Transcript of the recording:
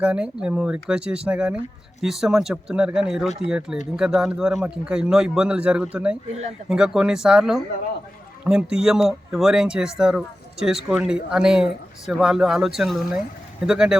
కానీ మేము రిక్వెస్ట్ చేసినా కానీ తీస్తామని చెప్తున్నారు, కానీ ఏ రోజు తీయట్లేదు. ఇంకా దాని ద్వారా మాకు ఇంకా ఎన్నో ఇబ్బందులు జరుగుతున్నాయి. ఇంకా కొన్నిసార్లు మేము తీయము, ఎవరేం చేస్తారు చేసుకోండి అనే వాళ్ళు ఆలోచనలు ఉన్నాయి. ఎందుకంటే.